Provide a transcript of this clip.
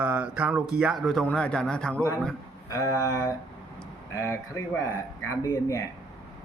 ทางโลกิยะโดยตรงนะอาจารย์นะทางโลกนะ เขาเรียกว่าการเรียนเนี่ย